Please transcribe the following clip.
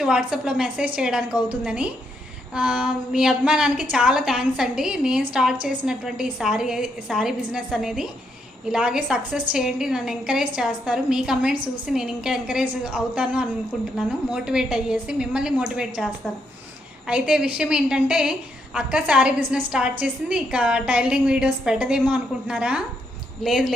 వాట్సాప్లో మెసేజ్ చేయడానికి అవుతుందని. మీ అభిమానానికి చాలా thanks అండి. నేను స్టార్ట్ చేసినటువంటి శారీ బిజినెస్ అనేది ఇలాగే సక్సెస్ చేయండి, నన్ను ఎంకరేజ్ చేస్తారు. మీ కమెంట్స్ చూసి నేను ఇంకా ఎంకరేజ్ అవుతాను అనుకుంటున్నాను, మోటివేట్ అయ్యేసి మిమ్మల్ని మోటివేట్ చేస్తాను. అయితే విషయం ఏంటంటే, అక్క శారీ బిజినెస్ స్టార్ట్ చేసింది, ఇక టైలరింగ్ వీడియోస్ పెట్టదేమో అనుకుంటున్నారా? లేదు.